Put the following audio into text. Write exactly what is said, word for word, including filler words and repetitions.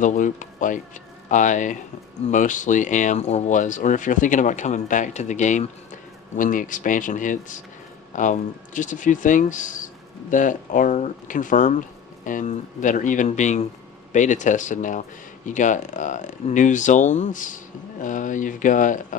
The loop like I mostly am or was, or if you're thinking about coming back to the game when the expansion hits. Um, just a few things that are confirmed and that are even being beta tested now. You got uh, new zones, uh, you've got